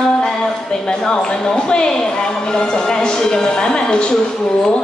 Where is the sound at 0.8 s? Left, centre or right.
Left.